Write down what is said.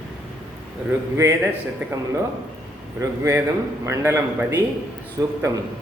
ఋగ్వేద శతకంలో ఋగ్వేదం మండలం 10 సూక్తం.